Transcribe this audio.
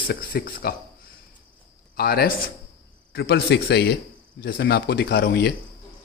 6 का RF 666 है ये, जैसे मैं आपको दिखा रहा हूँ ये।